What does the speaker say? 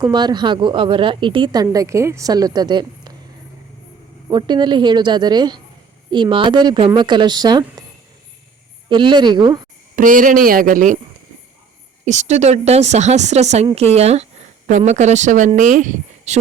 ಕುಮಾರ್ ಹಾಗೂ ಅವರ ಇಡೀ ತಂಡಕ್ಕೆ ಸಲ್ಲುತ್ತದೆ. ಒಟ್ಟಿನಲ್ಲಿ ಹೇಳುವುದಾದರೆ, ಈ ಮಾದರಿ ಬ್ರಹ್ಮಕಲಶ ಎಲ್ಲರಿಗೂ ಪ್ರೇರಣೆಯಾಗಲಿ. ಇಷ್ಟು ದೊಡ್ಡ ಸಹಸ್ರ ಸಂಖ್ಯೆಯ ಬ್ರಹ್ಮಕಲಶವನ್ನೇ.